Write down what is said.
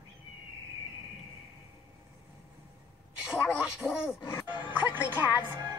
Quickly, Cabs.